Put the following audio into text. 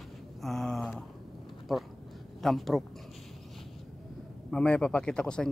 Damp proof. Mamaya papakita ko sa inyo.